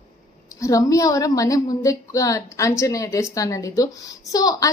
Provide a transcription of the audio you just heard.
ರಮ್ಯಾ ಅವರ ಮನೆ ಮುಂದೆ ಆಂಜನೇಯ ದೇವಸ್ಥಾನ ಇದ್ದು. ಸೊ.